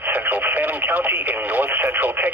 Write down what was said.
Central Fannin County in north central Texas.